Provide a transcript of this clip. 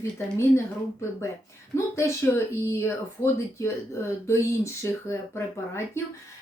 Вітаміни групи Б. Ну, те, що і входить до інших препаратів.